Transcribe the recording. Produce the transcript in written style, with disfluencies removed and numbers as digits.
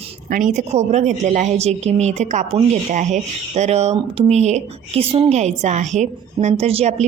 आणि इथे खोबरं घेतलेलं आहे, जे की मी इथे कापून घेते आहे. तर तुम्ही हे किसून घ्यायचं आहे. नंतर जी आपली